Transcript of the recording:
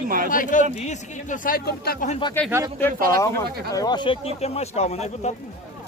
Mas eu disse que eu saí como tá correndo vaquejada. Tinha que ter calma. Eu achei que tinha que ter mais calma, né?